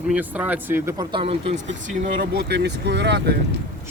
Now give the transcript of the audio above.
Адміністрації департаменту інспекційної роботи міської ради.